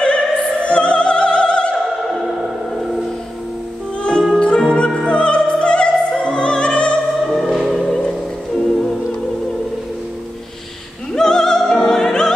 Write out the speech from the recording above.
Într-un colț de țară veche.